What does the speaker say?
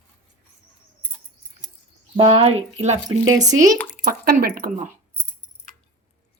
బాగా ఇలా పిండేసి పక్కన పెట్టుకుందాం.